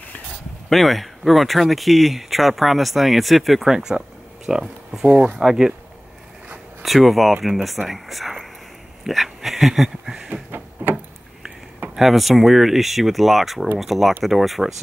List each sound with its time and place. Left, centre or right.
0.7 s speech: centre
3.7 s speech: centre
5.0 s speech: right
5.4 s speech: centre
6.8 s speech: centre
9.0 s a sound: centre
10.3 s a sound: right
11.9 s speech: centre